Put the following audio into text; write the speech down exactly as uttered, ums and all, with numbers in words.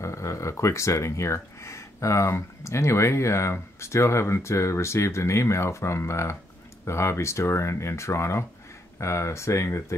a, a quick setting here. Um, anyway, uh, still haven't uh, received an email from uh, the hobby store in, in Toronto uh, saying that they